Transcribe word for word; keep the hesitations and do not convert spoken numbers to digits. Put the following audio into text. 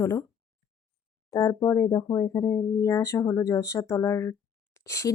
হলো। তারপরে দেখো এখানে নিয়ে আসা হলো জলসা তলার।